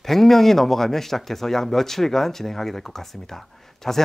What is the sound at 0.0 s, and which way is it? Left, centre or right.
Speech, centre.